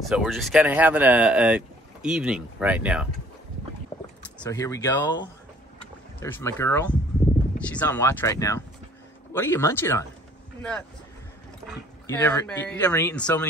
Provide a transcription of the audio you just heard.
So we're just kind of having a evening right now. So here we go. There's my girl. She's on watch right now. What are you munching on? Nuts. You never eaten so many.